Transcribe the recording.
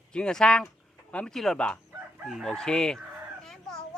กินกับสร้างว่าไม่กินรถบ่โอเค แม่บอก